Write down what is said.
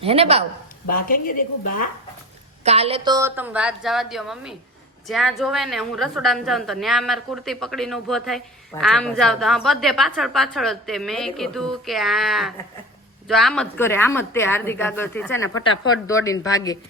હે ને બાવ? બા કેમ કે દેખો બા. કાલે તો તમે વાત જવા દ્યો મમ્મી, જ્યાં જોવે ને હું રસોડામાં જાઉં તો ન્યા મારી કુર્તી પકડીને ઊભો થાય, આમ જાવ તો હા બધે પાછળ પાછળ જ તે. મેં કીધું કે આ જો આમ જ કરે, આમ જ તે. હાર્દિક આગળથી છે ને ફટાફટ દોડીને ભાગે.